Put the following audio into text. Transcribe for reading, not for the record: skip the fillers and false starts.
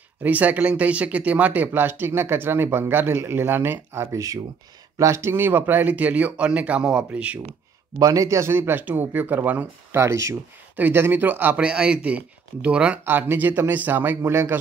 Recycling થઈ શકે તે માટે પ્લાસ્ટિકના કચરાને ભંગાર લેનારને આપીશું. પ્લાસ્ટિકની વપરાયેલી થેલીઓ અન્ય કામમાં વાપરીશું. બને ત્યાં સુધી પ્લાસ્ટિકનો ઉપયોગ કરવાનું ટાળીશું. તો વિદ્યાર્થી મિત્રો, આપણે આ રીતે ધોરણ 8ની જે તમને સામાયિક મૂલ્યાંકન.